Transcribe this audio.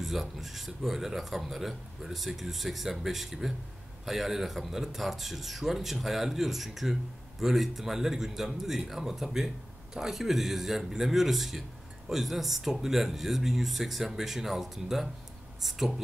160 işte böyle rakamları, böyle 885 gibi hayali rakamları tartışırız. Şu an için hayali diyoruz çünkü böyle ihtimaller gündemde değil ama tabii takip edeceğiz, yani bilemiyoruz ki. O yüzden stoplu ilerleyeceğiz. 1185'in altında stoplu.